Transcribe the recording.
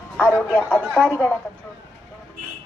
ಆರೋಗ್ಯ ಅಧಿಕಾರಿಗಳ ಕಚೇರಿ.